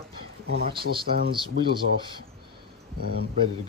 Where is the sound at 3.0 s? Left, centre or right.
Right.